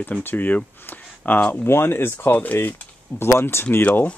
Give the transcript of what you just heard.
Them to you. One is called a blunt needle.